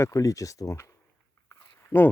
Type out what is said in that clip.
Количество. Ну,